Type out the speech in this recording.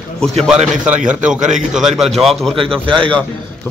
उसके बारे में इस तरह की हरकतें वो करेगी तो ज़ाहिर बात जवाब तो वर्कर की तरफ से आएगा। तो।